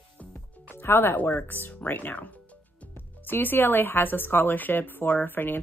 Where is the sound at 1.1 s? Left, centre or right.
Left.